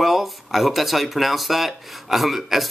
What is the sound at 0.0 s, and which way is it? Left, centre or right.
Speech, centre.